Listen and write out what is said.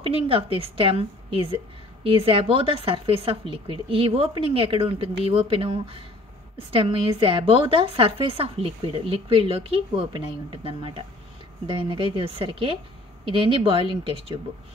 Opening of the stem is above the surface of liquid. ఈ opening ఎక్కడ ఉంటుంది? Open stem is above the surface of liquid, లిక్విడ్లోకి open అయి ఉంటుంది అనమాట. దానిగా ఇది వచ్చేసరికి ఇదేంది? Boiling test tube.